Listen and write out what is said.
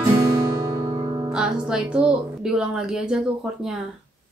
Nah, setelah itu diulang lagi aja tuh chordnya.